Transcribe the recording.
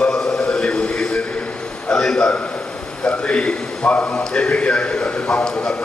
ಸಂಘದಲ್ಲಿ ಒಟ್ಟಿಗೆ ಸೇರಿ ಅಲ್ಲಿಂದ ಕದ್ರಿ ಪಾರ್ಕ್ KPT ಆಗಿ ಕದ್ರಿ ಪಾರ್ಕ್ ಮುಖಾಂತರ.